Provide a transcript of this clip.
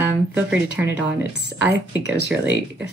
Feel free to turn it on. I think it was really